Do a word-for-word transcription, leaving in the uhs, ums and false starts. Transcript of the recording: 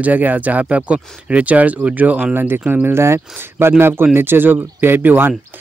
जाएगा, जहाँ पे आपको recharge withdraw online देखने को मिल रहा है। बाद में आपको नीचे जो V I P one.